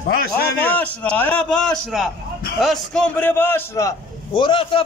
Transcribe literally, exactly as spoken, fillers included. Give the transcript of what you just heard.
بشرة يا بشرة، اسكمبري بشرة ورطب.